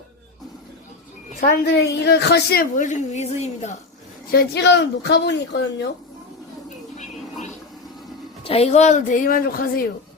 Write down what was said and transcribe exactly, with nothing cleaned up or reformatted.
사람들에게 이걸 컷신을 보여주기 위해서입니다. 제가 찍어놓은 녹화본이 있거든요. 자, 이거라도 대리만족하세요.